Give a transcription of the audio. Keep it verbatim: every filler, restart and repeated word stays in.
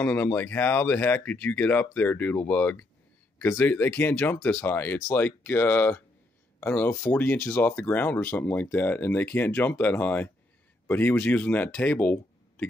And I'm like, how the heck did you get up there, Doodlebug? Because they, they can't jump this high. It's like, uh, I don't know, forty inches off the ground or something like that. And they can't jump that high. But he was using that table to